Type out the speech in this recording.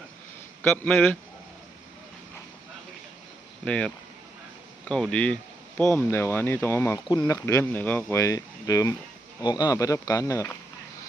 กับไม่เว้ย เลยครับ เก้าดีป้อมแต่ว่านี่ต้องเอามาคุ้นนักเดินแล้วก็ไว้เริ่มออกอ้าประสบการณ์นะครับ